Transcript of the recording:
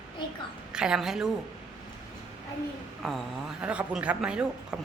ไส้กรอก ใครทำให้ลูก อันนี้ อ๋อ แล้วขอบคุณครับไหมลูกขอบ